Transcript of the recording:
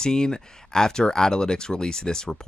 Seen after Adalytics released this report.